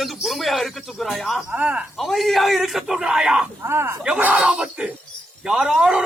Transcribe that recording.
வந்து பொறுமையாக இருக்க சொல்கிறாயா? அமைதியாக இருக்க சொல்கிறாயா? எவரால் ஆபத்து? யாராலும்.